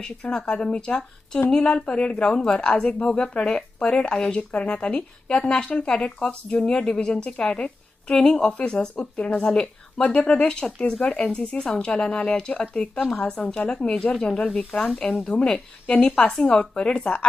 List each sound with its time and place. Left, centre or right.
0.0 s speech: centre
13.2 s speech: centre
15.3 s a woman's voice: left
16.0 s speech: centre